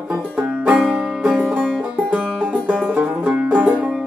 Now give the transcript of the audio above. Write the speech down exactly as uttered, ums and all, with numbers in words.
(no speech)